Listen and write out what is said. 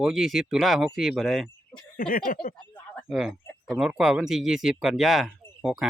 โอ้ 20 ตุลา 64 บ่ได้ เออ กำหนดคลอดวันที่ 20 กันยา 65